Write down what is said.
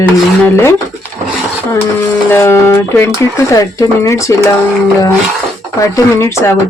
ಮೇಲೆ ಒಂದು 20 to 30 minutes ಇಲ್ಲ ಒಂದು 40 ಮಿನಿಟ್ಸ್ ಆಗುತ್ತೆ.